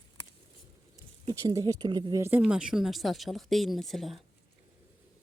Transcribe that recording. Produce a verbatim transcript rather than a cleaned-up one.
İçinde her türlü biberden var. Şunlar salçalık değil mesela.